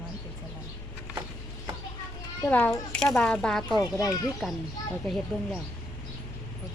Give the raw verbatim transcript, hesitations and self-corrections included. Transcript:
มันเป็นสลัน แต่ว่าแต่บาบาเก่าก็ได้คือกันข้อยก็เฮ็ดเบิ่งแล้ว